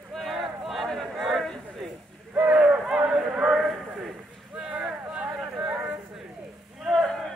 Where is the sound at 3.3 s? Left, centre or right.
Centre.